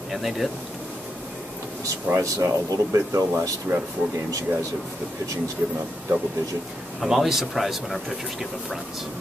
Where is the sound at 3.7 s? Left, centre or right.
Right.